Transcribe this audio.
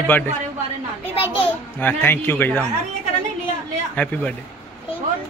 Birthday. Happy birthday. Thank you کہیدا ہوندا۔ Happy birthday.